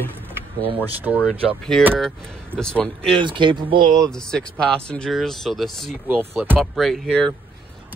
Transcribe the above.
One more storage up here. This one is capable of the 6 passengers, so the seat will flip up right here.